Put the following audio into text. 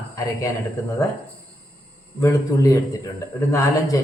അരയ്ക്കാൻ എടുക്കുന്നത്. വെളുത്തുള്ളി എടുത്തിട്ടുണ്ട്. ഒരു 4-5.